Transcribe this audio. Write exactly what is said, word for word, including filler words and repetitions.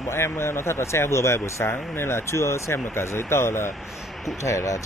Bọn em nói thật là xe vừa về buổi sáng nên là chưa xem được cả giấy tờ là cụ thể là.